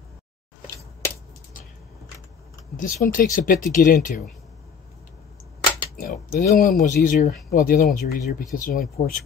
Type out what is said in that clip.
This one takes a bit to get into. No, the other one was easier. Well, the other ones are easier because there's only 4